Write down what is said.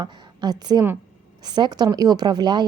Цим сектором і управляє.